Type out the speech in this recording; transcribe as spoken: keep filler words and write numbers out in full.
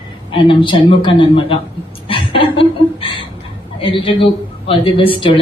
And ನಮ್ಮ ಷಣ್ಮುಖ, ನನ್ನ ಮಗ. ಎಲ್ರಿಗೂ all the best.